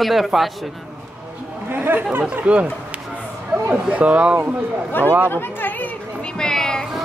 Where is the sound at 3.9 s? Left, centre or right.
Right.